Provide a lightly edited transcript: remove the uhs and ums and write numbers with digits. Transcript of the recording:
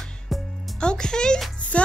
Okay, so.